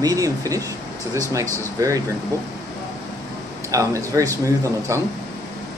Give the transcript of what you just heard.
Medium finish, so this makes this very drinkable. It's very smooth on the tongue.